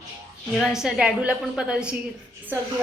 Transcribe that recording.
निरांशच्या डॅडूला पण परवा दिवशी सर्दी.